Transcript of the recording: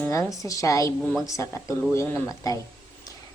Hanggang sa siya ay bumagsak at tuluyang namatay.